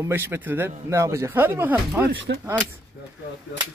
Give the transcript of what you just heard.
15 metreden ne yapacak? Hadi bakalım. Hadi işte. Hadi.